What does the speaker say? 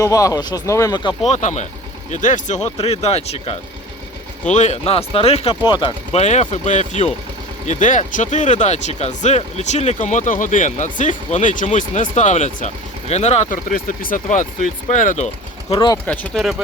Увагу, що з новими капотами іде всього три датчика. Коли на старих капотах BF і BFU іде 4 датчика з лічильником мотогодин. На цих вони чомусь не ставляться. Генератор 350 Вт стоїть спереду, коробка 4.